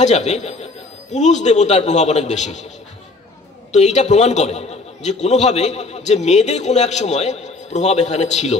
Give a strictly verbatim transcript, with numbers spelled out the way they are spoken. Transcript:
যাবে পুরুষ দেবতার প্রভাব অনেক বেশি। তো এইটা প্রমাণ করে যে কোনোভাবে যে মেয়েদের কোনো এক সময় প্রভাব এখানে ছিল।